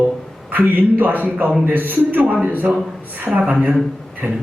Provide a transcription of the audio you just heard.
그 인도하심 가운데 순종하면서 살아가면 되는.